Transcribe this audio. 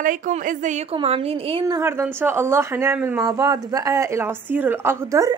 عليكم، ازيكم عاملين إيه النهارده؟ ان شاء الله هنعمل مع بعض بقى العصير الأخضر.